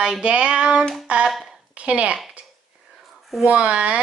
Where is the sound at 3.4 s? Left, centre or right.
Right.